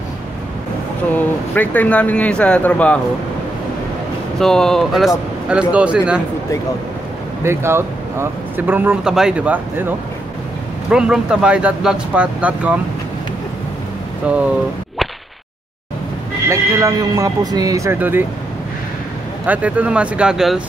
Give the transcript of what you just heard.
So, break time namin ngayon sa trabaho. So, alas 12 na. Food take out. Take out. Oh, si Brum Brum Tabay, di ba? Ayun oh. brumbrumtabay.blogspot.com. So, like nyo lang yung mga post ni Sir Dodi. At ito naman si Goggles.